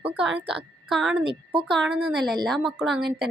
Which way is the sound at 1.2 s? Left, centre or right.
Right.